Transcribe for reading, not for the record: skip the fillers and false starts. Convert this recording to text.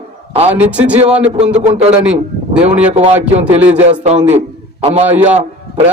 ఆ నిత్య జీవాన్ని పొందుకుంటాడని దేవుని యొక్క వాక్యం తెలియజేస్తా ఉంది. అమ్మా అయ్యా.